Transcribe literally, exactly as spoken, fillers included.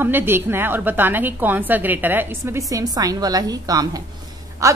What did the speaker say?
हमने देखना है और बताना है कि कौन सा ग्रेटर है। इसमें भी सेम साइन वाला ही काम है। अब।